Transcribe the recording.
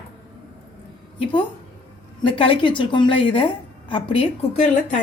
இப்போது இந்த கலக்கி வச்சுருக்கோம்ல, இதை அப்படியே குக்கரில்.